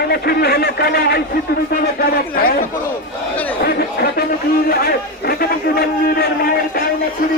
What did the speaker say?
চুরি হলো কেন? আইসি, তুমি বলে জবাব দাও। শতমুখী মন্দিরের মায়ের গয়না চুরি।